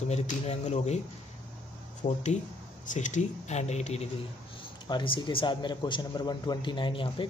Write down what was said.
तो मेरे तीनों एंगल हो गए 40, 60 एंड 80 डिग्री। और इसी के साथ मेरा क्वेश्चन नंबर 129 यहाँ पे।